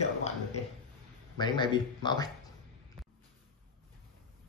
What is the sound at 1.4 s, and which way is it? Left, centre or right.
Speech, centre.